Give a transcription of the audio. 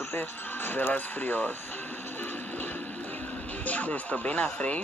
Super Velozes Furiosos. Eu estou bem na frente.